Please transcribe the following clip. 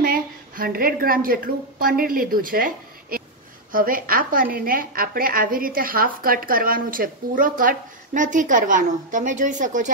મેં 100 ગ્રામ જેટલું પનીર લીધું છે. હવે આ પનીરને આપણે આવી રીતે હાફ કટ કરવાનું છે, પૂરો કટ નથી કરવાનો. તમે જોઈ શકો છો.